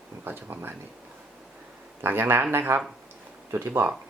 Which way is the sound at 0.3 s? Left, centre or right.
Right.